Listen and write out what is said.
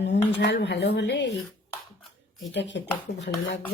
নুন ঝাল ভালো হলে এটা খেতে খুব ভালো লাগবে।